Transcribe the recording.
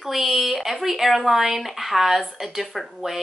Every airline has a different way.